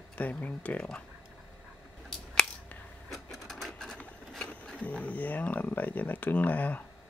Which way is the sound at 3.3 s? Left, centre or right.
Centre.